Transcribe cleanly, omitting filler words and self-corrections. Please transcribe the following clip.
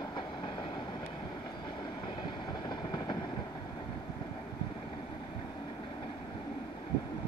(no speech)